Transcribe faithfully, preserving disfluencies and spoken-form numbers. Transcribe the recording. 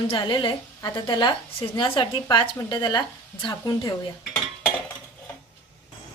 झालेलं आहे. आता त्याला शिजण्यासाठी पाच मिनटं त्याला झाकून ठेवूया.